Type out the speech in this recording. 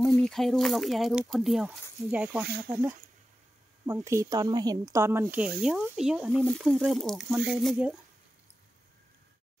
ไม่มีใครรู้หรอก ยายรู้คนเดียว ยายขอหาก่อนเด้อ บางทีตอนมาเห็นตอนมันแก่เยอะเยอะ อันนี้มันเพิ่งเริ่มออก มันเลยไม่เยอะ